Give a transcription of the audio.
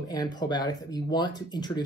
And probiotics that we want to introduce.